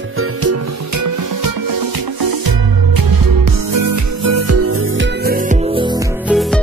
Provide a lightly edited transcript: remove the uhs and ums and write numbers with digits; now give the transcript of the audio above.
(no speech)